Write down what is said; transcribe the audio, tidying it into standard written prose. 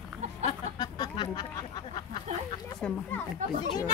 Samahang Adventure.